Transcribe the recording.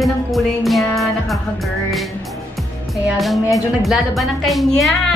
Ng kulay niya, nakaka-girl. Kaya lang medyo naglalaban ng kanya.